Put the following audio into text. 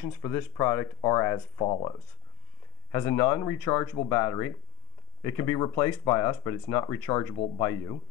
For this product are as follows. Has a non-rechargeable battery. It can be replaced by us, but it's not rechargeable by you.